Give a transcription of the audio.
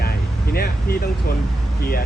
ทีเนี้ยพี่ต้องชนเกียร์